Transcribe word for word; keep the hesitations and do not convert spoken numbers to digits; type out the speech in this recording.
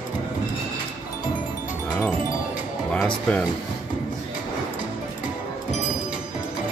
No. Last spin.